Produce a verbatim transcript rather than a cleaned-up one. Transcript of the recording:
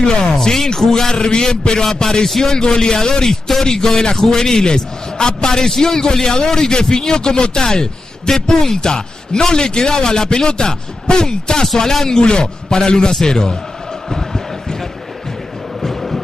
Sin jugar bien, pero apareció el goleador histórico de las juveniles. Apareció el goleador y definió como tal. De punta, no le quedaba la pelota, puntazo al ángulo para el uno a cero.